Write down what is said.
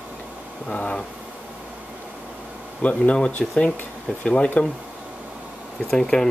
Let me know what you think, if you like them. If you think I'm